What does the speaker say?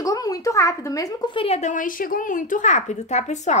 Chegou muito rápido, mesmo com o feriadão aí, chegou muito rápido, tá, pessoal?